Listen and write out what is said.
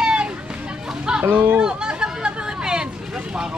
Hello. Welcome to the Philippines.